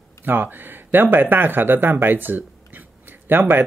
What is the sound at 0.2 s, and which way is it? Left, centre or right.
Speech, right.